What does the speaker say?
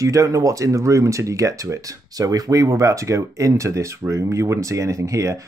You don't know what's in the room until you get to it. So if we were about to go into this room, you wouldn't see anything here.